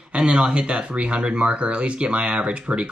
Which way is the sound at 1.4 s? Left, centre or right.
Right.